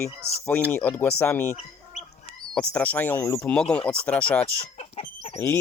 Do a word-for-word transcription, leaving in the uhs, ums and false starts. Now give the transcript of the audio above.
Swoimi odgłosami odstraszają lub mogą odstraszać.